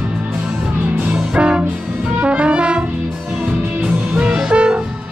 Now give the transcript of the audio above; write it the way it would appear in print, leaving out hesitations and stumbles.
(no speech)